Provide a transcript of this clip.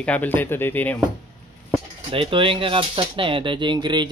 Ikabil tayo ito dito mo. Daytoy yung kakabsat na eh, daytoy ingredient.